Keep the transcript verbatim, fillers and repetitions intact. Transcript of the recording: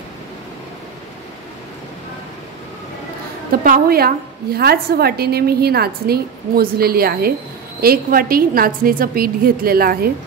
तर पाहूया, ह्याच वाटीने मी ही नाचणी मोजलेली आहे. एक वाटी नाचणीचं पीठ घेतलेलं आहे.